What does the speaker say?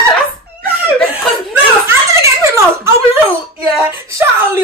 No, I didn't get picked last. I'll be real. Yeah, shout out.